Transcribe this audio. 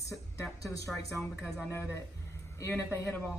to the strike zone, because I know that even if they hit a ball